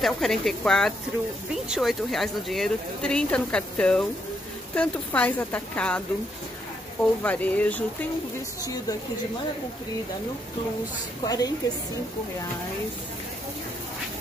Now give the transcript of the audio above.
Até o 44, R$ 28 no dinheiro, 30 no cartão. Tanto faz atacado ou varejo. Tem um vestido aqui de manga comprida no Plus, R$ 45.